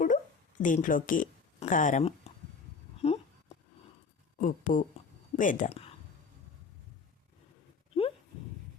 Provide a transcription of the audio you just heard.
ఇప్పుడు దీంట్లోకి కారం, ఉప్పు వేద్దాం.